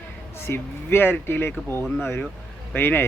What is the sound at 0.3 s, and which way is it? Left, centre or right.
Speech, left.